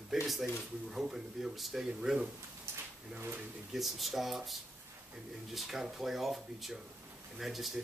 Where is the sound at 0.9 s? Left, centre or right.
Centre.